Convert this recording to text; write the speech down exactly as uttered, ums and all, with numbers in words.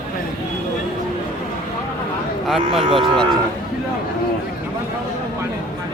আট মাস বয়সের বাচ্চা।